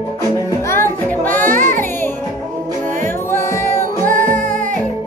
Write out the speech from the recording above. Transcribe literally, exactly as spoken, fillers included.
I'm with your body. Why, why, why?